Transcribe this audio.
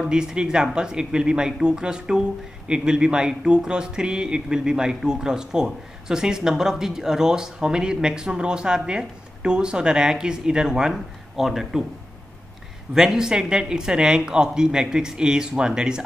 These three examples, it will be my 2 cross 2, it will be my 2 cross 3, it will be my 2 cross 4. So since number of the rows, how many maximum rows are there? 2. So the rank is either 1 or the 2. When you said that it's a rank of the matrix A is 1, that is